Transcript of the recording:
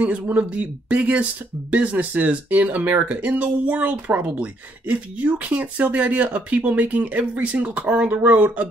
Is one of the biggest businesses in America, in the world probably. If you can't sell the idea of people making every single car on the road a